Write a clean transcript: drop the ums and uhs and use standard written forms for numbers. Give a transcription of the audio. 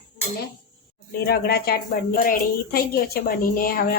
એટલે આપણી રગડા ચાટ બની રેડી થઈ ગયો છે બનીને. હવે.